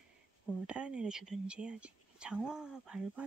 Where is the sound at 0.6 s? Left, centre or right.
Centre.